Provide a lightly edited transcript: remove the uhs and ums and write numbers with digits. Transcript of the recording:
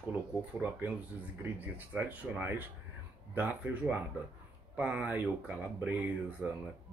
Colocou foram apenas os ingredientes tradicionais da feijoada. Paio, calabresa, né?